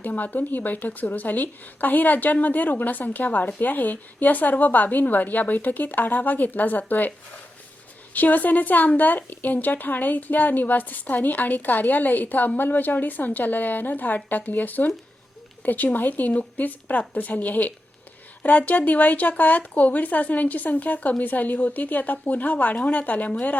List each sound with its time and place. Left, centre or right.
0.0 s a woman's voice: left
8.1 s a woman's voice: left